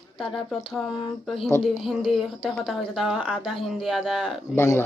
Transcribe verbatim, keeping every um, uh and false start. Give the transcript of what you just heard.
তারা প্রথম হিন্দি হিন্দি হতে কথা হয়েছে, তাও আধা হিন্দি আধা বাংলা।